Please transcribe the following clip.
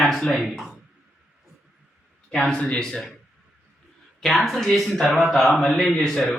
Cancel అయింది, cancel చేశారు. Cancel చేసిన తర్వాత మళ్ళీ ఏం చేశారు?